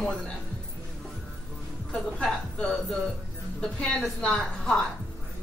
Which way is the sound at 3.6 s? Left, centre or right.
Centre.